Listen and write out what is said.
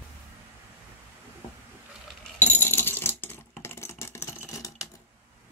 (no speech)